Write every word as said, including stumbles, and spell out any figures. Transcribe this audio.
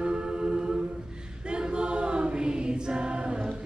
The glories of